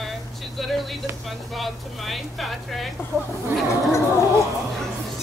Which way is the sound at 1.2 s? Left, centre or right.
Centre.